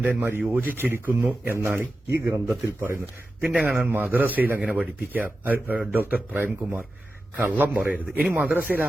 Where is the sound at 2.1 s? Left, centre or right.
Right.